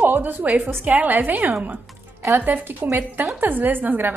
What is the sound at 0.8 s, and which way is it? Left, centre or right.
A woman's voice, right.